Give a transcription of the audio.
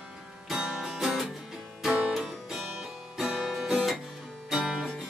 (no speech)